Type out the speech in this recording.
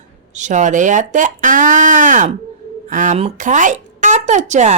সরেয়াতে আম, আম খাই আতা।